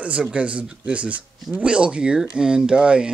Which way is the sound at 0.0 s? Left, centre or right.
Right.